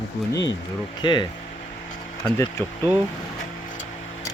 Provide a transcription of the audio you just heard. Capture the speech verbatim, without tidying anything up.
부분이 이렇게 반대쪽도.